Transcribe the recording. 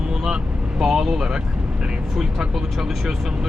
Yoğunluğuna bağlı olarak hani full takolu çalışıyorsundur.